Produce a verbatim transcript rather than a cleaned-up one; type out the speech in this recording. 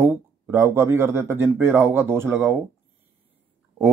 राहु का भी कर देता है, जिन पे राहु का दोष लगाओ।